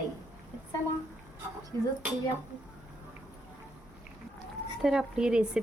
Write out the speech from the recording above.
चला, शिजत ठेवूया आपण. तर आपली रेसिपी.